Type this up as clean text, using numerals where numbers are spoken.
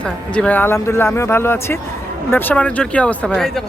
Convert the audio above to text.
জি ভাই, আলহামদুলিল্লাহ আমিও ভালো আছি। ব্যবসা বাণিজ্যের কি অবস্থা ভাই? এই যে।